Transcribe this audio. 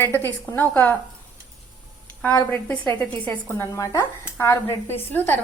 Bread తీసుకున్న ఒక 6 bread పీసులు అయితే తీసేసుకున్నాను అనమాట. 6 బ్రెడ్ పీసులు. తర్వాత.